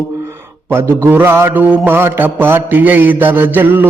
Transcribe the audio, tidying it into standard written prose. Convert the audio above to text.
పదుగురాడు మాట పాటి అయి దరజల్లు.